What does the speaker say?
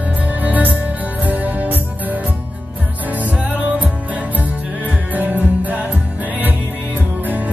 And as we sat on the bench, dirty night, maybe.